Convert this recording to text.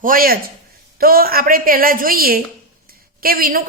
હોય જ. તો આપણે પહેલાં જોઈએ કે વિનુ.